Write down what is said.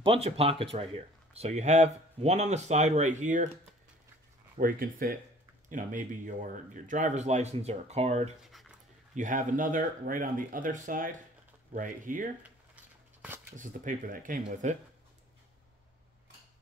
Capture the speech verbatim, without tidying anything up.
Bunch of pockets right here. So you have one on the side right here where you can fit, you know, maybe your, your driver's license or a card. You have another right on the other side right here. This is the paper that came with it.